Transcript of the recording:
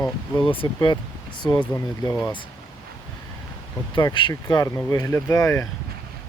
Велосипед созданий для вас. От так шикарно виглядає.